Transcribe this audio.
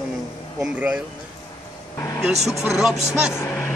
Omruil, né? Julle soek vir Rob Smith.